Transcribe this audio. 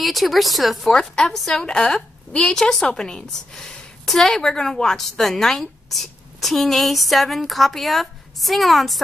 YouTubers to the fourth episode of VHS Openings. Today we're going to watch the 1987 copy of Singalong.